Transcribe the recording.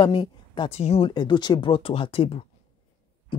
That Yul Edochie brought to her table.